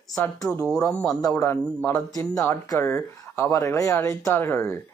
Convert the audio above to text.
சற்று தூரம் வந்தவுடன் மடத்தின் ஆட்கள் அவர்களை அழைத்தார்கள்.